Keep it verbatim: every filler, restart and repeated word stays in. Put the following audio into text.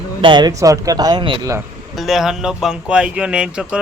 Direct shortcut આવે ને એટલે. દેહનનો બંકો આવી ગયો ને છોકરો.